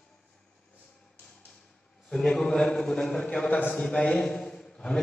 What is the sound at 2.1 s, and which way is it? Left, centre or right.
A man's voice, centre.